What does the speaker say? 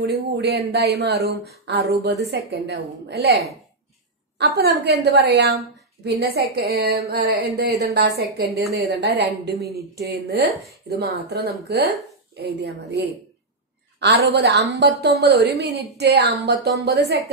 കൂടി എന്തായി മാറും? 60 സെക്കൻഡ് ആവും അല്ലേ? അപ്പൊ നമുക്ക് എന്ത് പറയാം? പിന്നെ എന്ത് എഴുതണ്ട? സെക്കൻഡ് എന്ന് എഴുതണ്ട, 2 മിനിറ്റ് എന്ന് ഇത് മാത്രം നമുക്ക് എഴുതിയാ മതി. 60, 59, 1 മിനിറ്റ് 59 സെക്കൻഡ്.